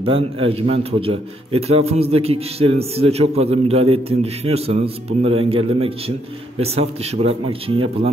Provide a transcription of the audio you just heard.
Ben Ercüment Hoca. Etrafınızdaki kişilerin size çok fazla müdahale ettiğini düşünüyorsanız bunları engellemek için ve saf dışı bırakmak için yapılan